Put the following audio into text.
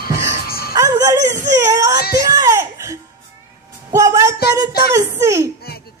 啊，毋过你死的，我听咧，我无爱缀你转去死。